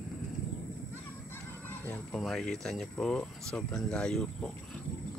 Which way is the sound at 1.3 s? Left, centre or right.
Left.